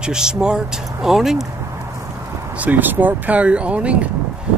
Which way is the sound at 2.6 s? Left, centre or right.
Right.